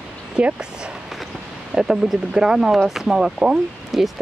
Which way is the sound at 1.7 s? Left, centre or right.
Centre.